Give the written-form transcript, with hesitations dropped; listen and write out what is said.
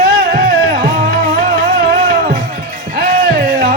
એ.